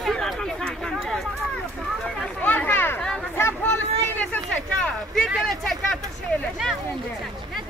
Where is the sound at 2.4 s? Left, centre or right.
Left.